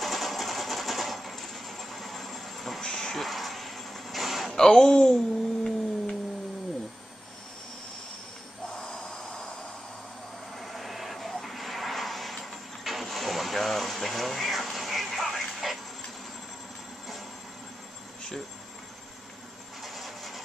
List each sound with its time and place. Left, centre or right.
0.0 s sewing machine: centre
2.8 s a sound: centre
4.5 s speech: centre
5.1 s humming: centre
8.6 s a sound: centre
10.6 s vehicle: centre
19.8 s vehicle: centre